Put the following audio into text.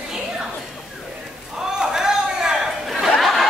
Yeah. Oh, hell yeah!